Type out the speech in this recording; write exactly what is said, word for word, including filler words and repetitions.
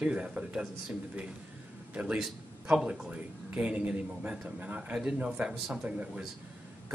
Do that, but it doesn't seem to be, at least publicly, gaining any momentum. And I, I didn't know if that was something that was